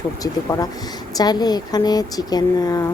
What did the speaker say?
সবজিতে করা। চাইলে এখানে চিকেন।